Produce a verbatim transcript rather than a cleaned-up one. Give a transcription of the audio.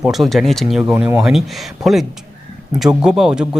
পর্ষদ জানিয়েছে নিয়োগে অনিয়ম হয়নি, ফলে যোগ্য বা অযোগ্য।